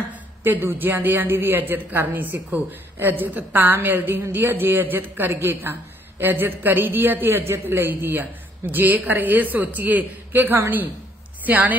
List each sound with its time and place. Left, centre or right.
0.1 s speech: right